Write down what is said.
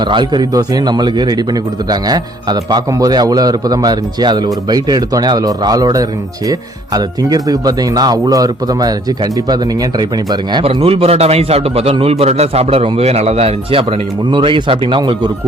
இறால் கறி தோசையும் நம்மளுக்கு ரெடி பண்ணி கொடுத்துட்டாங்க. அதை பார்க்கும்போதே அவ்வளோ அற்புதமா இருந்துச்சு. அதுல ஒரு பைட் எடுத்தோடனே அதுல ஒரு இறாலோட இருந்துச்சு. அதை திங்கிறதுக்கு பார்த்தீங்கன்னா அவ்வளோ அற்புதமா இருந்துச்சு. கண்டிப்பா அதை நீங்க ட்ரை பண்ணி பாருங்க. அப்புறம் நூல் பரோட்டா வாங்கி சாப்பிட்டு பார்த்தோம். நூல் பரோட்டா சாப்பிட ரொம்பவே நல்லா தான் இருந்துச்சு. அப்புறம் நீங்க 300 ரூபாய்க்கு சாப்பிட்டீங்கன்னா உங்களுக்கு ஒரு